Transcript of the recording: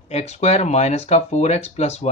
X square minus का 4x plus 1।